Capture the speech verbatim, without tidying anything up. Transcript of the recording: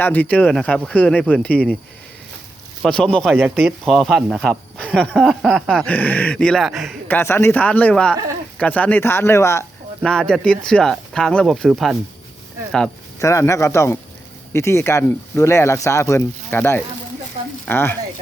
ตามที่เจอนะครับ คือในพื้นที่นี่ ผสมบ่ค่อยอยากติดพอพันธุ์นะครับ นี่แหละกาสันนิษฐานเลยว่า กาสันนิษฐานเลยว่า น่าจะติดเชื้อทางระบบสืบพันธุ์ ครับฉะนั้นเราก็ต้อง วิธีการดูแลรักษาเพิ่นก็ได้ อ่ะ